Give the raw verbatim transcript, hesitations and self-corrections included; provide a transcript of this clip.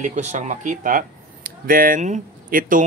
Ko siyang makita. Then, itong